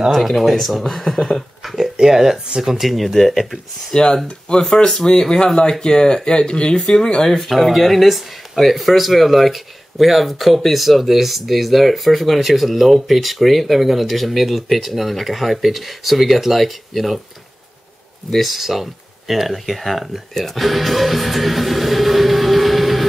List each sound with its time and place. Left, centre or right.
0.4 s speech: centre
0.9 s speech: centre
2.0 s speech: centre
3.9 s speech: left
4.8 s speech: centre
7.4 s speech: centre
18.3 s speech: centre
20.5 s music: centre